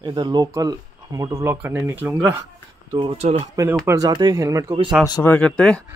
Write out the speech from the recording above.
इधर local moto vlog करने निकलूँगा। तो चलो पहले ऊपर जाते हैं, हेलमेट को भी साफ़ सफाई करते हैं।